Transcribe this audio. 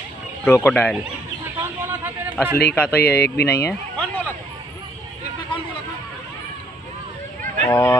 Crocodile असली का तो ये एक भी नहीं है। और।